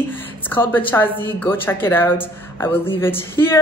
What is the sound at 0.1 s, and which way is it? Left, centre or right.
A woman's voice, centre.